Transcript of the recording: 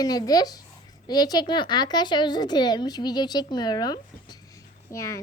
Nedir? Video çekmiyorum. Arkadaşlar, özür dilerim. Hiç video çekmiyorum. Yani.